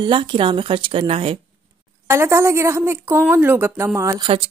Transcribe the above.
अल्लाह की राह में खर्च करना है। अल्लाह ताला की राह में कौन लोग अपना माल खर्च